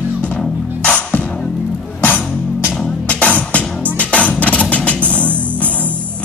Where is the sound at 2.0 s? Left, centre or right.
Left.